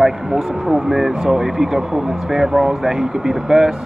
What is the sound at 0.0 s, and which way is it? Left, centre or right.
Speech, centre.